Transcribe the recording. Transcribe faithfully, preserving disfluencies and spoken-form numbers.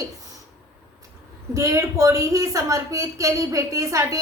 दीड पोळीही समर्पित केली. भेटीसाठी.